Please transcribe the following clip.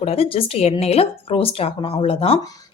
கூடாது. ஜஸ்ட் எண்ணெயில் ரோஸ்ட் ஆகணும், அவ்வளோதான்.